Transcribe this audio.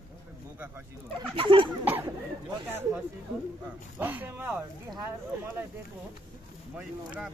बोका खसीको। बोका खसीको। दसैँमा हड्डी खाएर मलाई दिएको हो। मै।